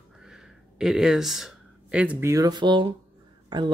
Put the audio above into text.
It's beautiful. I love